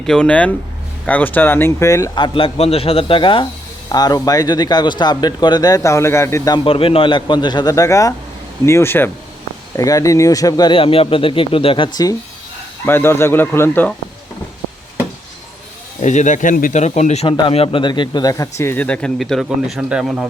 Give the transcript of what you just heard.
কেউ নেন, কাগজটা রানিং ফেল, 8,50,000 টাকা। আর ভাই যদি কাগজটা আপডেট করে দেয় তাহলে গাড়িটির দাম পড়বে 9,50,000 টাকা। নিউ শেপ এই গাড়িটি, নিউ শেপ গাড়ি। আমি আপনাদেরকে একটু দেখাচ্ছি। ভাই, দরজাগুলো খুলেন তো। এই যে দেখেন ভিতরের কন্ডিশনটা আমি আপনাদেরকে একটু দেখাচ্ছি। এই যে দেখেন ভিতরের কন্ডিশনটা এমন হবে।